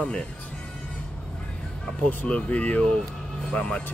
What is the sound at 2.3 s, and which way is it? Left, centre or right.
Speech, left.